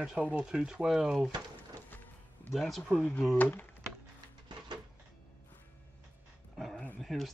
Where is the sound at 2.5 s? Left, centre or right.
Centre.